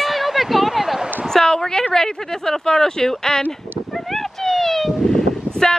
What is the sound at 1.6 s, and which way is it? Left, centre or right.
Speech, left.